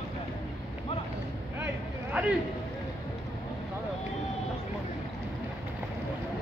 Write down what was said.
علي.